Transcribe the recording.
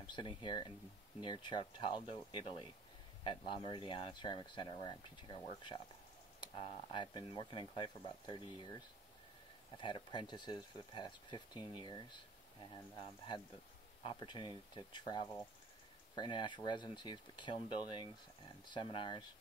I'm sitting here near Certaldo, Italy, at La Meridiana Ceramic Center, where I'm teaching our workshop. I've been working in clay for about 30 years. I've had apprentices for the past 15 years, and had the opportunity to travel for international residencies, for kiln buildings, and seminars.